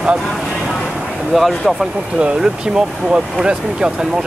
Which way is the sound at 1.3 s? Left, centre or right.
Centre.